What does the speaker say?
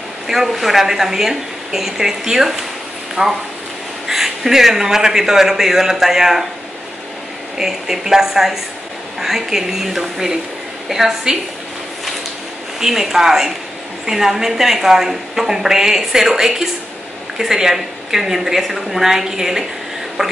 Tengo el poquito grande también, que es este vestido. Oh, de verdad no me arrepiento de haberlo pedido en la talla plus size. Ay, qué lindo. Miren, es así y me caben. Finalmente me caben. Lo compré 0X, que sería, que vendría siendo como una XL, porque